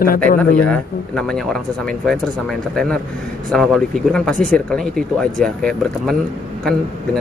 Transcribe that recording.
Entertainer ya, namanya orang sesama influencer, sesama entertainer, sesama public figure kan pasti circle-nya itu-itu aja. Kayak berteman kan dengan.